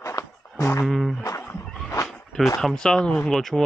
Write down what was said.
저기 담 쌓아놓은 거 좋아.